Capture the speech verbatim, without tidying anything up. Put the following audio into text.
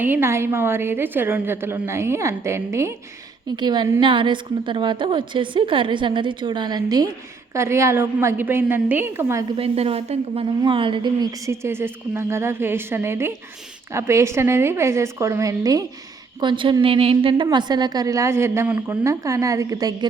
నాయి మా వారి అయితే చెరు జతలు ఉన్నాయి, అంతే అండి. ఇంక ఇవన్నీ ఆరేసుకున్న తర్వాత వచ్చేసి కర్రీ సంగతి చూడాలండి. కర్రీ ఆలోపు మగ్గిపోయిందండి. ఇంకా మగ్గిపోయిన తర్వాత ఇంకా మనము ఆల్రెడీ మిక్సీ చేసేసుకున్నాం కదా పేస్ట్ అనేది, ఆ పేస్ట్ అనేది వేసేసుకోవడమే అండి. కొంచెం నేను ఏంటంటే మసాలా కర్రీలా చేద్దాం అనుకున్నా, కానీ అది దగ్గర.